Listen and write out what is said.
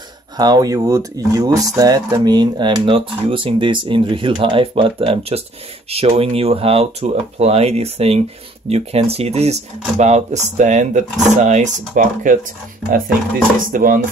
How you would use that. I mean, I'm not using this in real life, but I'm just showing you how to apply this thing. You can see this is about a standard size bucket. I think this is the one.